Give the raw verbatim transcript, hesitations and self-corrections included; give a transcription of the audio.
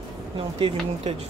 Não teve muita diferença.